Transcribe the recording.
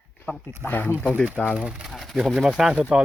ต้องติดตาม ต้องติดตามครับ เดี๋ยวผมจะมาสร้าง story.